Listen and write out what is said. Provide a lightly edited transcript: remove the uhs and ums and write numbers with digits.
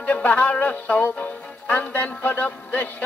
A bar of soap and then put up the